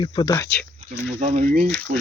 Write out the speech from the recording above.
Подати. Тормозами вміють.